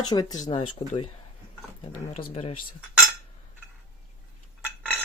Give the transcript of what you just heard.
Ти ж знаєш куди. Я думаю, розберешся.